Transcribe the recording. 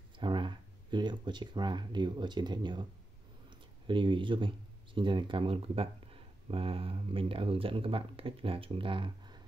Camera, dữ liệu của chiếc camera lưu ở trên thẻ nhớ. Lưu ý giúp mình. Xin chân thành cảm ơn quý bạn và mình đã hướng dẫn các bạn cách là chúng ta.